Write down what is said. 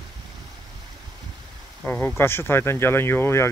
O qarşı taydan gələn yolu yəqin.